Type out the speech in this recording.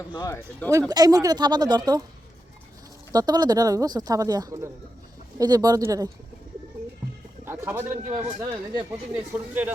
ওই এই মুরগিটা থাপাতে ধরতো, ধরতে পারলে ধরে রাখবি, বুঝছো? থাপা দিয়া এই যে বড় দুটা। আর খাবার দেবেন কিভাবে জানেন? এই যে প্রতিদিন এই ছোট ট্রেটা।